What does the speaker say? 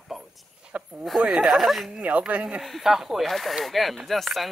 报警。他不会啊，他是鸟奔。他会，他讲我跟你讲，你们这样三。